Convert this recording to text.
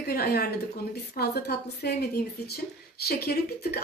Göre ayarladık onu. Biz fazla tatlı sevmediğimiz için şekeri bir tık